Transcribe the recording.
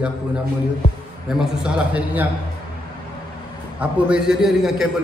Apa nama dia. Memang susah lah saya nak ingat. Apa beza dia dengan kabel?